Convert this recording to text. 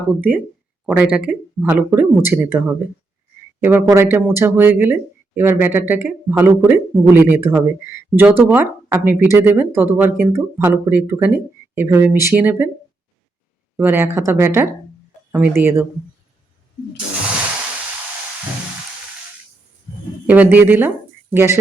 কাপড় দিয়ে কড়াইটাকে ভালো করে মুছে নিতে হবে। এবার কড়াইটা মোছা হয়ে গেলে এবার ব্যাটারটাকে ভালো করে গুলিয়ে নিতে হবে। যতবার আপনি পিঠে দেবেন ততবার কিন্তু ভালো করে একটুখানি এভাবে মিশিয়ে নেবেন। এবার এক হাতা ব্যাটার আমি দিয়ে দেবো। এবার দিয়ে দিলাম গ্যাসের।